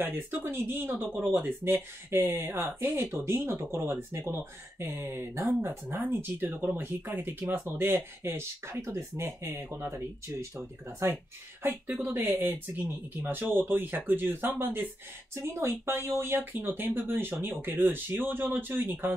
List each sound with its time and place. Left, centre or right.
0.0 s speech: right
15.3 s speech: right